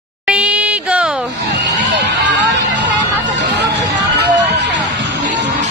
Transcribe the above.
Three, go.